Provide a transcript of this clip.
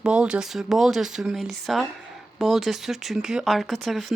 Bolca sür, bolca sür Melisa. Bolca sür çünkü arka tarafını.